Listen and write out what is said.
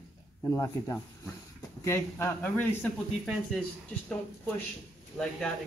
And lock it down. Okay, a really simple defense is just don't push like that.